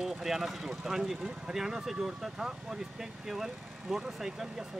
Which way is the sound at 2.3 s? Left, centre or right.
Centre.